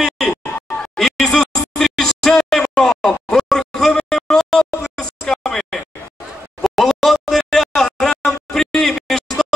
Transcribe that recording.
І зустрічаємо бурхливими оплесками володаря Гран-прі.